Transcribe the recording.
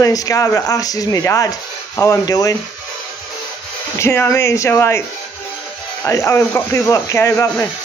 In Scarborough asks my dad how I'm doing. Do you know what I mean? So like, I've got people that care about me.